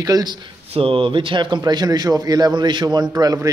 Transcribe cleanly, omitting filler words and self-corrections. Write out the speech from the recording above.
Vehicles so which have compression ratio of 11 ratio 1, 12